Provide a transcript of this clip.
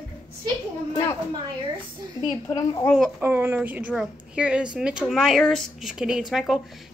Speaking of Michael Myers. B, put them all on our row. Here is Mitchell Myers. Just kidding, it's Michael.